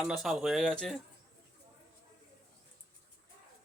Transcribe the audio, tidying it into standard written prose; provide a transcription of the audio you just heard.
রান্না সব হয়ে গেছে।